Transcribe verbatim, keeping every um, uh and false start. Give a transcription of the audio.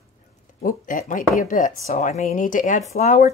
Oop, that might be a bit, so I may need to add flour.